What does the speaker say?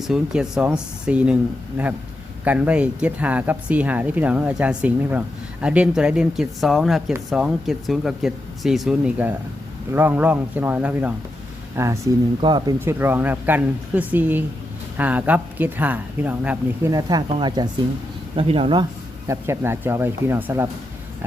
0 7 2 4 1นะครับกันไว้75กับ45ได้พี่น้องเนาะอาจารย์สิงห์นะพี่น้องเด่นตัวไหนเด่น72นะครับ72 70กับ740นี่ก็ ร่องร่องจะน้อยแล้วพี่น้อง41ก็เป็นชุดรองนะครับกันคือ45กับ75พี่น้องนะครับนี่คือแนวทางของอาจารย์สิงห์เนาะพี่น้องเนาะครับแคปหน้าจอไปพี่น้องสำหรับ